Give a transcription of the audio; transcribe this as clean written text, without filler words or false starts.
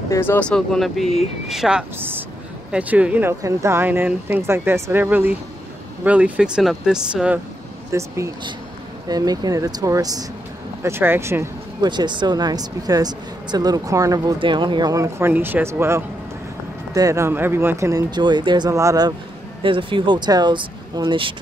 There's also going to be shops that you know can dine in, things like that. So they're really, really fixing up this beach and making it a tourist attraction, which is so nice because it's a little carnival down here on the Corniche as well that everyone can enjoy. There's a few hotels on this